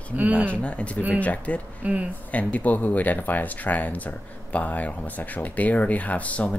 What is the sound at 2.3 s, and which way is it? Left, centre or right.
Speech, left.